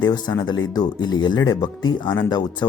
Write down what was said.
ದೇವಸ್ಥಾನದಲ್ಲಿ ಇದ್ದು ಇಲ್ಲಿ ಎಲ್ಲೆಡೆ ಭಕ್ತಿ, ಆನಂದ, ಉತ್ಸವ.